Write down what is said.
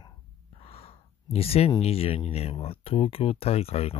2022年は東京大会が。